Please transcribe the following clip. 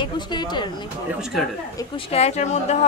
21 ক্যারেটের নাকি? 21 ক্যারেটের। 21 ক্যারেটের মধ্যে।